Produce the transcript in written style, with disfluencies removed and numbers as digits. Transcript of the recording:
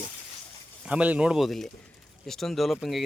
ಆಮೇಲೆ ನೋಡ್ಬೋದು ಇಲ್ಲಿ ಎಷ್ಟೊಂದು ಡೆವಲಪಿಂಗ್ ಆಗಿದೆ.